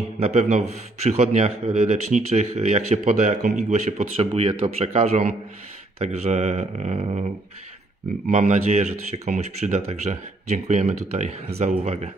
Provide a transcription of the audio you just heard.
Na pewno w przychodniach leczniczych, jak się poda, jaką igłę się potrzebuje, to przekażą. Także mam nadzieję, że to się komuś przyda. Także dziękujemy tutaj za uwagę.